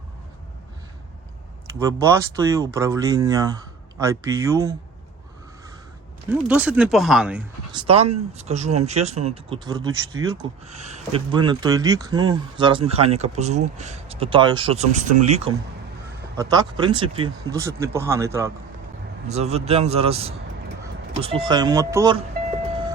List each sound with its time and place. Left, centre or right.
1.9 s speech: centre
6.3 s speech: centre
7.7 s speech: centre
19.3 s speech: centre